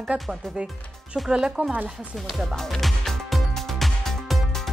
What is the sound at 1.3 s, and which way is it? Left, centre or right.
Speech, centre.